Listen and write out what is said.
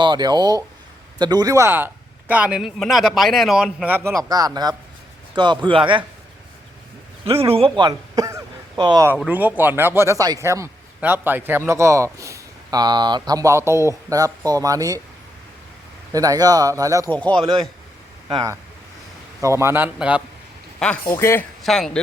ก็เดี๋ยว จะดูที่ว่าก้านเนี่ยมันน่าจะไปแน่นอนนะครับสำหรับก้านนะครับ ก็เผื่อไง เรื่องดูงบก่อน ก็ดูงบก่อนนะครับ ว่าจะใส่แคมนะครับใส่แคมแล้วก็ ทำวาล์วโตนะครับก็ประมาณนี้ ไหนๆก็ถ่ายแล้วถ่วงข้อไปเลย ก็ประมาณนั้นนะครับ อ่ะโอเค ช่างเดี๋ยว